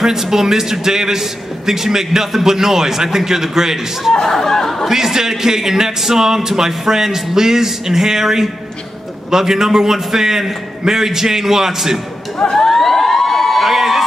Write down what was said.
Principal, Mr. Davis, thinks you make nothing but noise. I think you're the greatest. Please dedicate your next song to my friends Liz and Harry. Love your number one fan, Mary Jane Watson. Okay, this